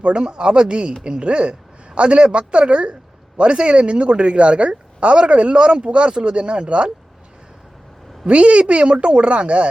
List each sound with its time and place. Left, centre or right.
0.0 s a woman's voice: right
8.3 s speech: right